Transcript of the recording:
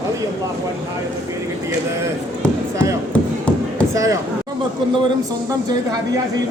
റളിയല്ലാഹു അൻഹ എന്ന പേര് കിട്ടിയത്. മനസ്സിലായോ? മനസ്സിലായോ? വെക്കുന്നവരും സ്വന്തം ചെയ്ത് ഹദിയ ചെയ്യുന്ന.